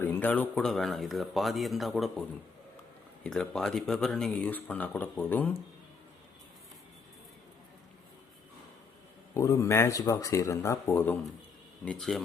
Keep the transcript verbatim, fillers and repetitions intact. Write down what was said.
இந்த அளவுக்கு கூட வேணாம், இதில் பாதி இருந்தால் கூட போதும். இதில் பாதி பேப்பரை நீங்கள் யூஸ் பண்ணால் கூட போதும். ஒரு மேட்ச் பாக்ஸ் இருந்தால் போதும் நிச்சயம்.